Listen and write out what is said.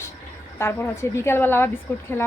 তারপর হচ্ছে বিকালবেলা আবার বিস্কুট খেলাম।